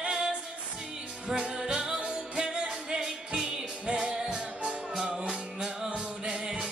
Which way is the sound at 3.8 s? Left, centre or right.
Right.